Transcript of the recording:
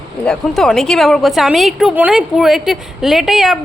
এখন তো অনেকেই ব্যবহার করছে, আমি একটু মনে হয় পুরো একটু লেটেই।